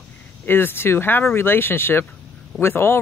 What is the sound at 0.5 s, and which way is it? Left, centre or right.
Speech, left.